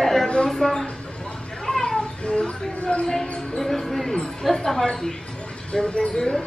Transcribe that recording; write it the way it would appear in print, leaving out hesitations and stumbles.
Y'all doing something? What is these? That's the heartbeat. Everything good?